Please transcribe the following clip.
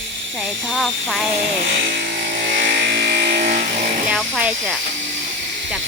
ใส่ท่อไฟ แล้วค่อยจะ จัด